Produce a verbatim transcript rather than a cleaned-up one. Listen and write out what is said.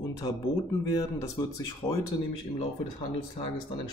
Unterboten werden. Das wird sich heute nämlich im Laufe des Handelstages dann